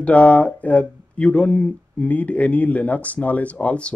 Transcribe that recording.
you don't need any Linux knowledge also.